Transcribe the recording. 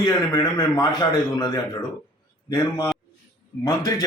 ఇవ్వండి మేడం, మేము మాట్లాడేది ఉన్నది అంటాడు. నేను మా మంత్రి.